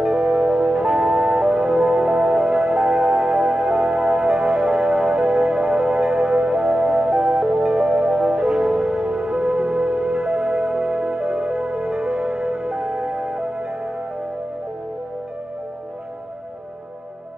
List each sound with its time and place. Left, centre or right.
0.0 s music: centre
8.0 s music: centre